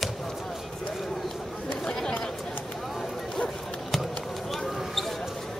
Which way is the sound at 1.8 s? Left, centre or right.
Centre.